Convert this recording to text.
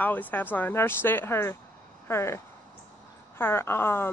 Always have some. Her